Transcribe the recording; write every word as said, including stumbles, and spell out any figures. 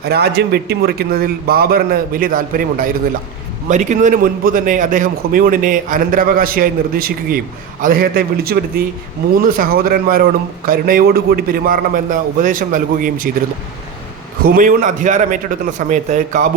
രാജ്യം വെട്ടിമുറിക്കുന്നതിൽ ബാബറിന് വലിയ താല്പര്യമുണ്ടായിരുന്നില്ല. മരിക്കുന്നതിന് മുൻപ് തന്നെ അദ്ദേഹം ഹുമയൂണിനെ അനന്തരാവകാശിയായി നിർദ്ദേശിക്കുകയും അദ്ദേഹത്തെ വിളിച്ചു വരുത്തി മൂന്ന് സഹോദരന്മാരോടും കരുണയോടുകൂടി പെരുമാറണമെന്ന ഉപദേശം നൽകുകയും ചെയ്തിരുന്നു. ഹുമയൂൺ അധികാരമേറ്റെടുക്കുന്ന സമയത്ത് കാബൂൾ.